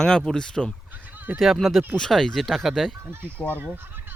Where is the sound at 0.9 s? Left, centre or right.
Right.